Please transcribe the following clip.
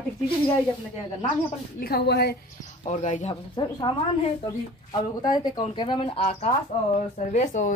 चीजें भी गाइस अपने चैनल का नाम यहाँ पर लिखा हुआ है। और गाइस यहाँ पर सब सामान है। तो अभी आप लोग बता देते कौन कैमरामैन आकाश और सर्वेश और।